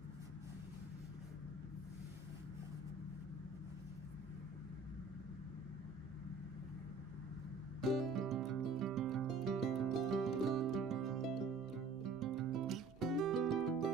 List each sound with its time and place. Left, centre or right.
7.9 s music: centre